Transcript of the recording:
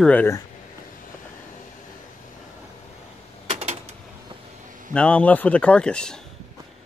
Now I'm left with a carcass.